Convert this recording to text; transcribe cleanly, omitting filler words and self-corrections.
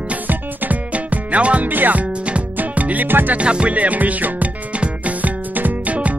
Nawaambia nilipata tabu ile ya mwisho.